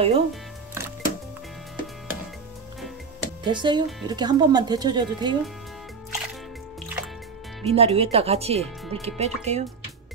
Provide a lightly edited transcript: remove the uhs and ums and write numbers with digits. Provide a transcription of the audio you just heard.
됐어요? 이렇게 한 번만 데쳐줘도 돼요? 미나리 위에다 같이 물기 빼줄게요.